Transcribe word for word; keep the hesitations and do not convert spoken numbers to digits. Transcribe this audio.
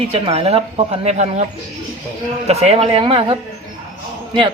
ที่จำหน่ายแล้วครับพ่อพันธุ์แม่พันธุ์ครับ กระแสมาแรงมากครับ เนี่ย